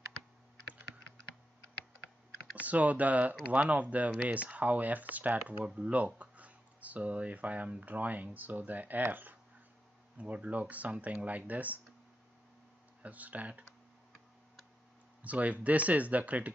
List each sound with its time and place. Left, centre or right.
2.6 s speech: right
10.1 s speech: right
13.0 s speech: right
15.2 s speech: right